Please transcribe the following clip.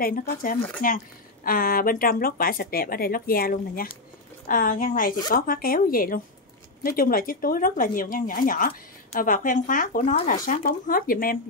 Đây nó có sẽ một ngăn, bên trong lót vải sạch đẹp, ở đây lót da luôn nè nha. Ngăn này thì có khóa kéo như vậy luôn. Nói chung là chiếc túi rất là nhiều ngăn nhỏ nhỏ, và khoen khóa của nó là sáng bóng hết giùm em.